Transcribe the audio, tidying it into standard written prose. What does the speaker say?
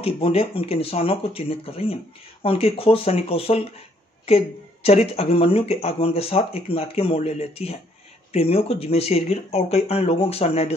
की बूंदें उनके निशानों को चिन्हित कर रही हैं। उनकी खोज सैनिक कौशल के चरित्र अभिमन्यु के आगमन के साथ एक नाटकीय मोड़ ले लेती है। प्रेमियों को जिमी शेरगिल और कई अन्य लोगों के साथ नए।